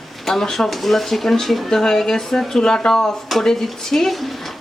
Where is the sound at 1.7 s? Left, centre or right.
Centre.